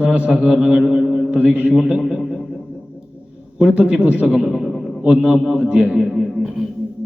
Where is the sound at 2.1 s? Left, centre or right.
Centre.